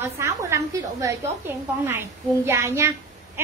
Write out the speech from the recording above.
65 kg độ về chốt cho em con này, quần dài nha.